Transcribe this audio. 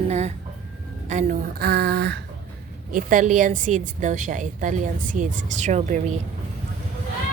Na ano, Italian seeds daw siya, Italian seeds, strawberry.